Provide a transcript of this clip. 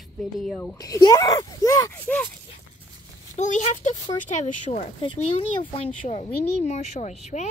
Video. Yeah. But we have to first have a shore, because we only have one shore. We need more shores, right?